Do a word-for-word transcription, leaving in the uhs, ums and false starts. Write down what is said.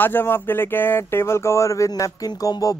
आज हम आपके लेके आए हैं table cover with napkin combo.